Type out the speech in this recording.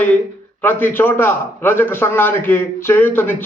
ప్రతి చోట రజక సంఘానికి చేయూతనిచ్చి.